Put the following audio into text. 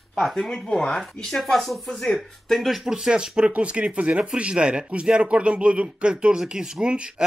Pá, tem muito bom ar. Isto é fácil de fazer. Tem dois processos para conseguirem fazer. Na frigideira, cozinhar o cordon bleu de 14 a 15 segundos.